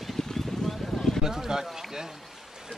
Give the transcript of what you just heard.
Letu káť ještě.